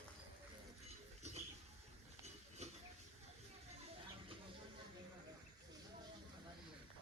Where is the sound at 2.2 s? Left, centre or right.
Right.